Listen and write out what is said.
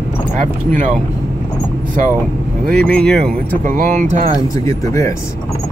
You know, so believe me, it took a long time to get to this.